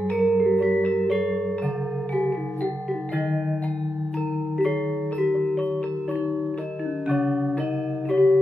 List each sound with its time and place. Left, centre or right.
0.1 s music: centre
5.2 s music: centre
7.1 s music: centre